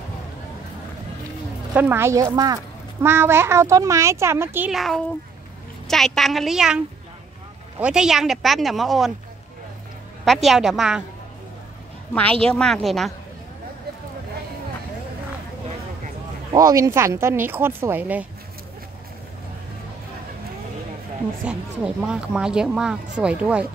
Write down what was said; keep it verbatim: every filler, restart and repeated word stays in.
ต้นไม้เยอะมาก มาแวะเอาต้นไม้จ้ะเมื่อกี้เรา จ่ายตังค์กันหรือยัง โอ้ยถ้ายังเดี๋ยวแป๊บเดี๋ยวมาโอน แป๊บเดียวเดี๋ยวมา ไม้เยอะมากเลยนะ โอ้วินสันต้นนี้โคตรสวยเลย วินสันสวยมากไม้เยอะมากสวยด้วย